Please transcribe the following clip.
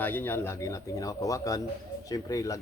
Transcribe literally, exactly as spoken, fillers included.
Yan yan, lagi natin hinawak-hawakan. Siyempre, lagi.